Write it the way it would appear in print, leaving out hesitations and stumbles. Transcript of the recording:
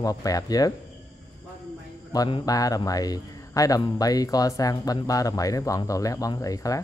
មកប្រាប់យើងបុណ្យបារមីហើយដើម្បីកសាងបុណ្យបារមីនេះព្រះអង្គត្រូវលះបង់ស្អីខ្លះ?